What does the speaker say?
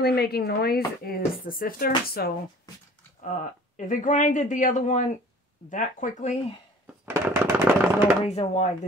Really making noise is the sifter. So if it grinded the other one that quickly, there's no reason why